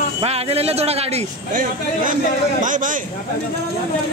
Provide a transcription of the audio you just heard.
भाई आगे ले ले थोड़ा गाड़ी। Bye bye.